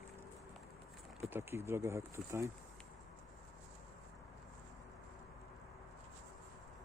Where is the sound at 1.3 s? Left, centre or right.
Centre.